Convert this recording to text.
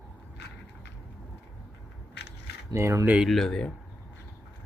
నేనుండే ఇల్లు అది.